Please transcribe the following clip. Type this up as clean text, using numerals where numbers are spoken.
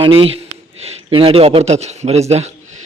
पाणी पिण्यासाठी वापरतात बरेचदा.